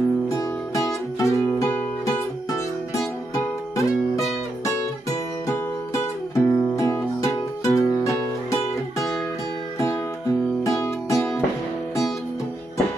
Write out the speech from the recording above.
(no speech)